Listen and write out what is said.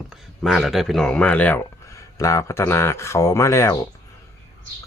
มาแล้วได้อพี่น้องมาแล้ว ลาวพัฒนาเขามาแล้ว